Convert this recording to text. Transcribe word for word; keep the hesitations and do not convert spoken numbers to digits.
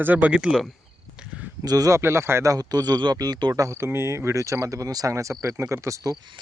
जर बघितलं, जो जो आपल्याला फायदा होतो, जो जो आपल्याला तोटा होतो, मी व्हिडिओच्या माध्यमातून सांगण्याचा प्रयत्न करत असतो.